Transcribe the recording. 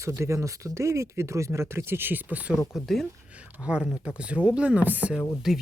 99 від розміру 36 по 41. Гарно так зроблено все. От.